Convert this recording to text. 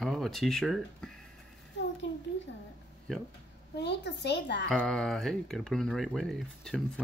Oh, a t-shirt? Yeah, we can do that. Yep. We need to save that. Hey, gotta put them in the right way. Tim.